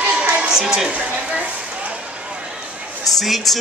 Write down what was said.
C2. C2.